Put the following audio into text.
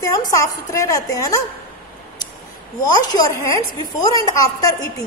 हम साफ सुथरे रहते हैं ना। Wash your hands before and after eating.